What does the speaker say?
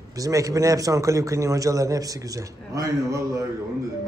Bizim ekibin hepsi, onkoloji kliniği hocaların hepsi güzel. Aynen vallahi öyle, onu dedim.